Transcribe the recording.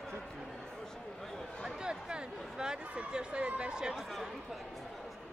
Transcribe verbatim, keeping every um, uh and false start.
A to je od kada dvadeset, još sad je dvadeset četiri sata.